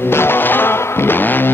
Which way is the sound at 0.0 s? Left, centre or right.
Left.